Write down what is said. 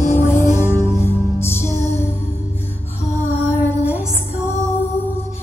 Winter, heartless cold.